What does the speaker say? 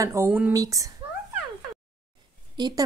O un mix. Y